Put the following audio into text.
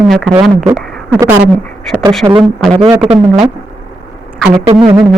നിങ്ങൾക്കറിയാമെങ്കിൽ അത് പറഞ്ഞ് ശത്രുശല്യം വളരെയധികം നിങ്ങളെ അലട്ടുന്നു എന്ന് നിങ്ങൾ.